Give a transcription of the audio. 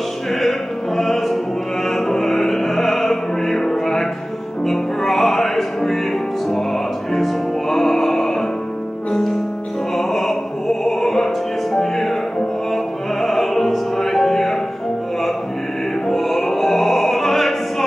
Ship has weathered every wrack, the prize we've sought is won. The port is near, the bells I hear, the people all.